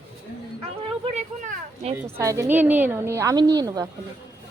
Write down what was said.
আমার উপর রেখো না। এই তো সাইডে নিয়ে নিয়ে নেবো, নিয়ে আমি নিয়ে নেবো এখন।